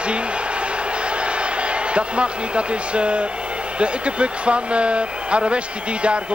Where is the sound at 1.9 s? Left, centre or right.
Right.